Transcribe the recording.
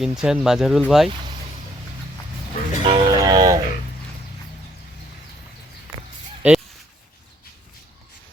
কিনছেন মাজহারুল ভাই।